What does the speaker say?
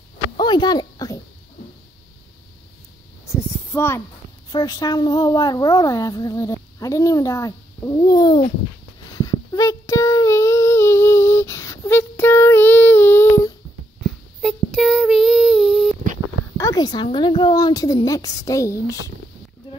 Oh, I got it. Okay. This is fun. First time in the whole wide world I ever really did. I didn't even die. Whoa. Victory! Victory! Victory! Okay, so I'm gonna go on to the next stage.